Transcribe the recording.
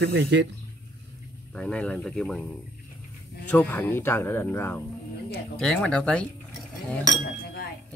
Chết. Tại này là người ta kêu bằng số phận như trời đã định rồi. Chén mà đâu tí.